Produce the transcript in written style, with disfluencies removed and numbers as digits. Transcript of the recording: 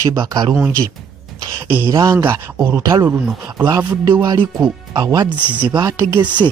Sheebah Kalungi, era nga olutalo luno lwavudde wali ku awards ze baategese.